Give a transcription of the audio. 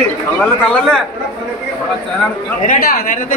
തള്ളല്ലേ തള്ളല്ലേ.